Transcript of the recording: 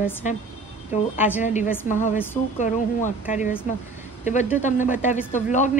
છે. તો આજના દિવસમાં હવે શું કરું હું આખા દિવસમાં તે બધું તમને બતાવીશ. તો વ્લોગને.